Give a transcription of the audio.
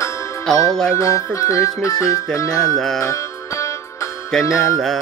All I want for Christmas is Danella. Danella.